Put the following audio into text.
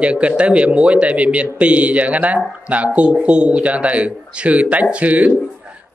យើងគិតទៅវាមួយតែវាមានពីរអញ្ចឹងណា ណាគូគូអញ្ចឹងទៅ ឈឺតិចឈឺ។